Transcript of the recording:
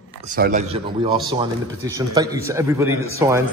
So, ladies and gentlemen, we are signing the petition. Thank you to everybody that signed.